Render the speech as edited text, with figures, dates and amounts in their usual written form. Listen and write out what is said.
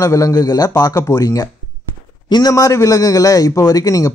விலங்குகளை பார்க்க போறீங்க. இந்த மாதிரி விலங்குகளை இப்போ வரைக்கும் நீங்கள்